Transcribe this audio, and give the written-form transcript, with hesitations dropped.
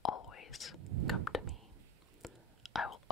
Always come to me. I will.